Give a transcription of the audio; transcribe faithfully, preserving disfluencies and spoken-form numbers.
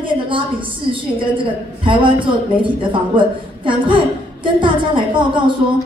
店的拉比视讯跟这个台湾做媒体的访问，赶快跟大家来报告说。